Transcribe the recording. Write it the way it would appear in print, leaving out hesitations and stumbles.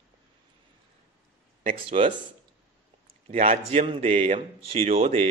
Next verse. Rajyam deyam shiro.